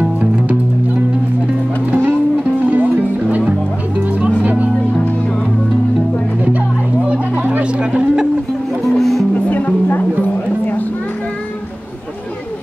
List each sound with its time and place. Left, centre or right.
0.0 s music: right
1.9 s music: right
7.1 s music: right
8.9 s music: centre
9.3 s music: left